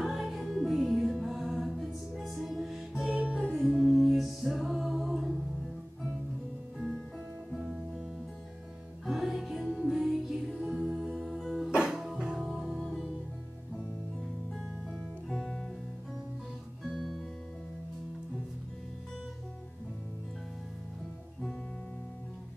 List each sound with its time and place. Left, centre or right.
0.0 s music: centre
3.1 s music: centre
9.0 s music: centre
10.8 s music: centre
11.1 s music: centre
14.9 s music: centre